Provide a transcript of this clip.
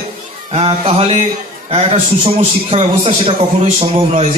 তাহলে একটা সুষম শিক্ষা ব্যবস্থা সেটা কখনোই সম্ভব নয়।